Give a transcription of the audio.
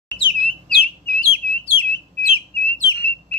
(no speech)